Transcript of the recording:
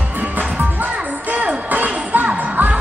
One, two, three, go.